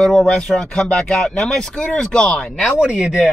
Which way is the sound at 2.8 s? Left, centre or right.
Right.